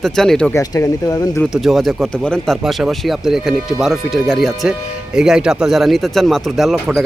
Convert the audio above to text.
চান, এটাও ক্যাশ টাকা নিতে পারবেন, দ্রুত যোগাযোগ করতে পারেন। তার পাশাপাশি আপনার এখানে একটি 12 ফিটের গাড়ি আছে। এই গাড়িটা আপনারা যারা নিতে চান মাত্র 1.5 লক্ষ টাকা।